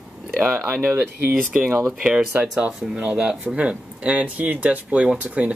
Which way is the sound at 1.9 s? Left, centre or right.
Centre.